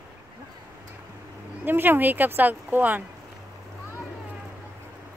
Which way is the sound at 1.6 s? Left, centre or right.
Right.